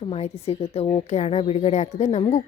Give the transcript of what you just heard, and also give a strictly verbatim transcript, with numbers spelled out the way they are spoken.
ಮಾಹಿತಿ ಸಿಗುತ್ತೆ. ಓಕೆ, ಹಣ ಬಿಡುಗಡೆ ಆಗ್ತದೆ, ನಮಗೂ.